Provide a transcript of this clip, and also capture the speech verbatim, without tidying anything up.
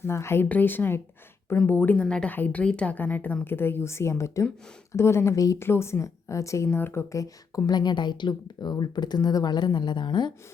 ഹൈഡ്രേഷനായിട്ട് എപ്പോഴും ബോഡി നന്നായിട്ട് ഹൈഡ്രേറ്റ് ആക്കാനായിട്ട് നമുക്കിത് യൂസ് ചെയ്യാൻ പറ്റും. അതുപോലെ തന്നെ വെയിറ്റ് ലോസിന് ചെയ്യുന്നവർക്കൊക്കെ കുമ്പളങ്ങ ഡയറ്റിൽ ഉൾപ്പെടുത്തുന്നത് വളരെ നല്ലതാണ്.